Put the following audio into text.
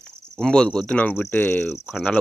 9 கொத்து நாம் விட்டு நல்லா.